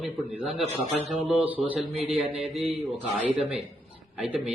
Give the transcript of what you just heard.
ఇప్పుడు నిజంగా ప్రపంచంలో సోషల్ మీడియా అనేది ఒక ఆయుధమే. అయితే.